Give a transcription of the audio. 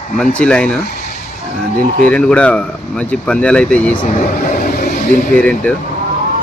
మంచి లైన్. దీని పేరెంట్ కూడా మంచి పందాలు అయితే చేసింది దీని పేరెంట్.